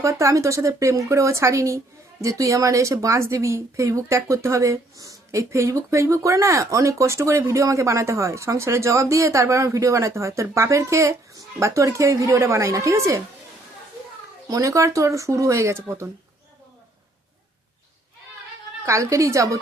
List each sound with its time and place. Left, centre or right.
0.0 s speech: right
14.5 s speech: right
18.9 s speech: right